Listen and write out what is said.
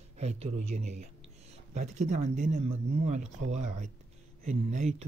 هيدروجينية. بعد كده عندنا مجموع القواعد.